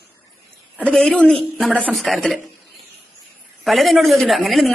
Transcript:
അത് വേരൂന്നി നമ്മുടെ സംസ്കാരത്തില്. പലരും എന്നോട് ചോദിച്ചിട്ടുണ്ട്, അങ്ങനെ.